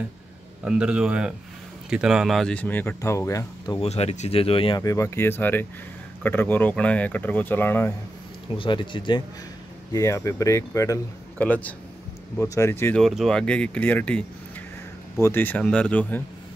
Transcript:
अंदर जो है कितना अनाज इसमें इकट्ठा हो गया, तो वो सारी चीज़ें जो है यहाँ पे। बाकी ये सारे कटर को रोकना है, कटर को चलाना है, वो सारी चीज़ें। ये यहाँ पे brake pedal, clutch, बहुत सारी चीज़। और जो आगे की क्लियरिटी बहुत ही शानदार जो है।